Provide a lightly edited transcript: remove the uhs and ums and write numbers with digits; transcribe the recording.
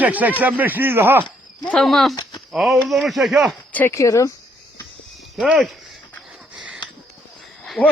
Çek 85'liyi daha. Tamam. Aa, orada onu çek ha. Çekiyorum. Çek.